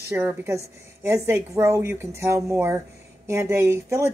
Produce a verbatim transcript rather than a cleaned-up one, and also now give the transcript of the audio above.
Sure, because as they grow, you can tell more. And a philodendron.